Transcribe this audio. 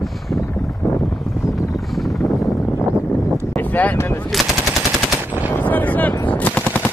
It's that, and then it's.